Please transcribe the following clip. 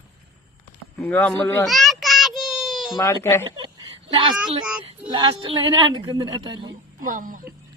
ఇంకో అమ్ములు మామిడికాయ. లాస్ట్ లోనే అనుకుంది నా తల్లి మా అమ్మ.